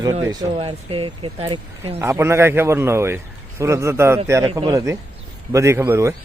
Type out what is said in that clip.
જ્યોતિષ. વાર છે કે તારીખ કેમ છે? આપણને કાંઈ ખબર ન હોય. સુરત જતા ત્યારે ખબર હતી, બધી ખબર હોય.